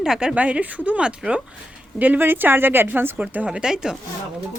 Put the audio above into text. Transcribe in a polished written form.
ঢাকার বাইরে শুধুমাত্র ডেলিভারি চার্জ আগে অ্যাডভান্স করতে হবে, তাই তো?